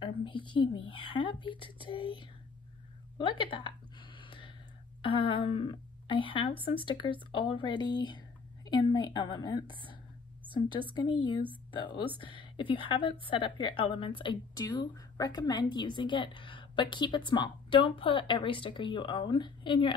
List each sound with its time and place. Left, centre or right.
0.0 s a woman's voice: left
4.2 s gasp: left
5.0 s a woman's voice: left
11.0 s a woman's voice: centre